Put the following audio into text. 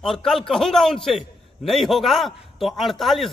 और कल कहूंगा उनसे, नहीं होगा तो 48।